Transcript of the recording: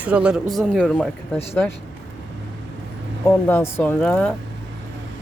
Şuralara uzanıyorum arkadaşlar. Ondan sonra.